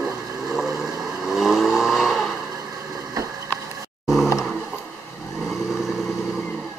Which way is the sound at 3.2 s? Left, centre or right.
Right.